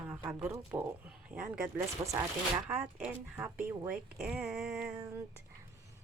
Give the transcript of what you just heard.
Mga kagrupo. Yan, God bless po sa ating lahat and happy weekend!